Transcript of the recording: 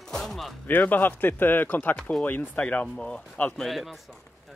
Samma. Vi har ju bara haft lite kontakt på Instagram och allt möjligt. Jajamensan.